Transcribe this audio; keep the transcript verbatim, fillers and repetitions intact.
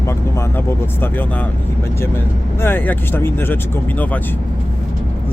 Magnuma na bok odstawiona i będziemy no, jakieś tam inne rzeczy kombinować.